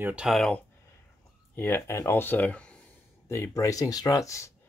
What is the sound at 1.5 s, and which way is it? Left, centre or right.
Speech, left.